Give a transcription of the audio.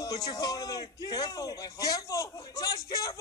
Put your phone in there. Careful. Careful. Josh, careful.